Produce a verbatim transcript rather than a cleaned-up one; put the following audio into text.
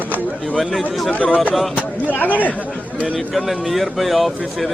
ఇవన్నీ చూసిన తర్వాత నేను ఇక్కడ near by office ఏదైతే.